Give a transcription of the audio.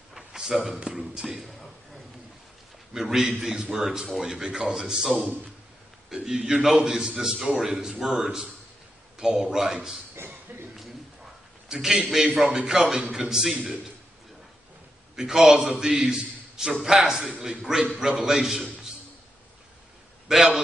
7 through 10. Let me read these words for you because it's so, you know this story, these words Paul writes. To keep me from becoming conceited because of these surpassingly great revelations. There was